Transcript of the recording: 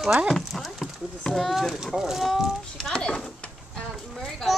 What? Who decided to get a car? She got it. Murray got it.